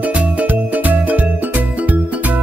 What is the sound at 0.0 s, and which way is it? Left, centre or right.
Music, right.